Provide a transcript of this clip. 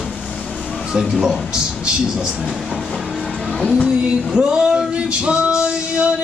Thank you, Lord. In Jesus' name. We glorify your